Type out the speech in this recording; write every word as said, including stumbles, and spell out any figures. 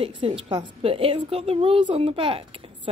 Six inch plus, but it's got the rules on the back. So.